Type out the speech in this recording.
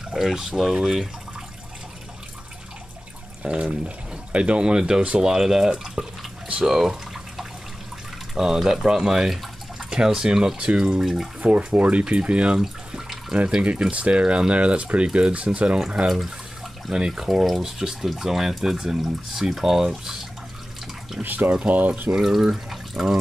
Very slowly. And I don't want to dose a lot of that, so that brought my calcium up to 440 ppm, and I think it can stay around there. That's pretty good since I don't have many corals, just the zoanthids and sea polyps or star polyps, whatever.